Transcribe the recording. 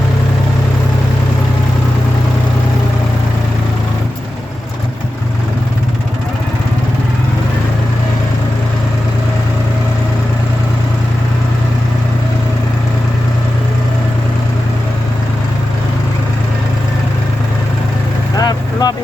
ครับรอบ